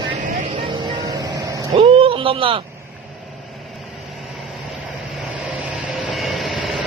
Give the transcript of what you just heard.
អូធំធំណាស់។